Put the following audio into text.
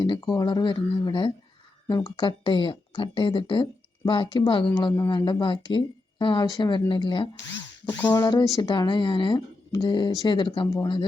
ഇതിന്റെ കോളർ വരുന്നത് ഇവിടെ നമുക്ക് കട്ട് ചെയ്യാം. കട്ട് ചെയ്തിട്ട് ബാക്കി ഭാഗങ്ങളൊന്നും വേണ്ട, ബാക്കി ആവശ്യം വരുന്നില്ല. അപ്പോൾ കോളർ വെച്ചിട്ടാണ് ഞാൻ ഇത് ചെയ്തെടുക്കാൻ പോണത്.